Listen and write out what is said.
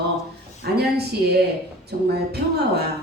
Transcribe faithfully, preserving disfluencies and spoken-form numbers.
안양시에 정말 평화와.